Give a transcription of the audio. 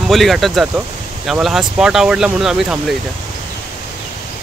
आंबोली घाटात जातो. आम्हाला हा स्पॉट आवडला म्हणून आम्ही थांबलो इथे.